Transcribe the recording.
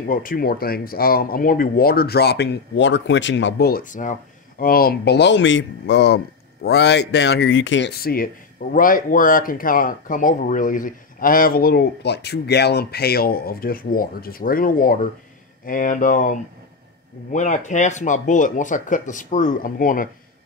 Well, two more things. I'm going to be water dropping, water quenching my bullets. Now, below me, right down here, you can't see it, but right where I can kind of come over real easy, I have a little like 2-gallon pail of just water, just regular water. And when I cast my bullet, once I cut the sprue, I'm going to